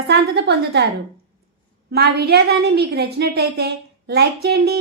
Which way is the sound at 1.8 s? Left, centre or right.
Right.